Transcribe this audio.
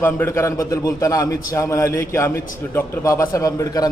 आंबेडकरांबद्दल बोलताना अमित शहा म्हणाले की डॉक्टर बाबासाहेब आंबेडकरांचा.